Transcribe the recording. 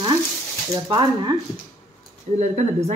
இதை பாருங்கள், இதில் இருக்க அந்த டிசைன்.